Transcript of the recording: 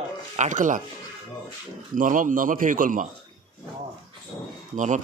8 કલાક normal ફેવિકોલમાં, normal.